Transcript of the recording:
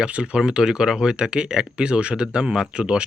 Capsule ফর্মে তৈরি করা হয়ে থাকে। এক পিস ঔষধের দাম মাত্র 10।